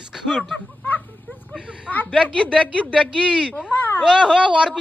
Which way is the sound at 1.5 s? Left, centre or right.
Right.